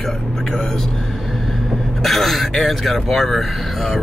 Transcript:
Cut because Aaron's got a barber.